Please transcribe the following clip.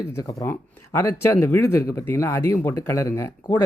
இதுக்கப்புறம் அரைச்ச அந்த விழுது இருக்குது பார்த்தீங்களா, அதையும் போட்டு கலருங்க. கூட.